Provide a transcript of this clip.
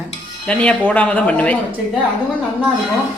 தனியா போடாமல் தான் பண்ணுவேன். வச்சுக்கிட்டேன், அதுவும் நல்லா இருக்கும்.